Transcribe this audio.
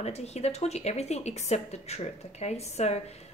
Wanted to hear. They've told you everything except the truth, okay? So